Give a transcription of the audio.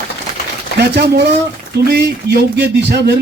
त्याच्यामुळं तुम्ही योग्य दिशा धरली.